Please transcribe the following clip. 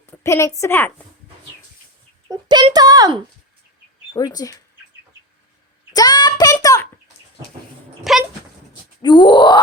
피닉스 팬. 팬텀! 옳지. 자, 팬텀! 우와!